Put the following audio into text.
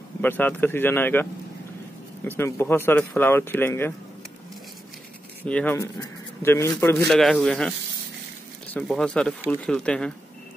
बरसात का सीज़न आएगा, इसमें बहुत सारे फ्लावर खिलेंगे। ये हम ज़मीन पर भी लगाए हुए हैं, जिसमें बहुत सारे फूल खिलते हैं।